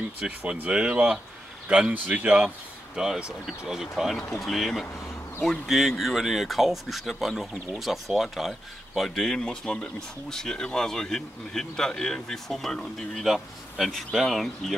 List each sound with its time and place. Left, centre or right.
0.4 s speech: centre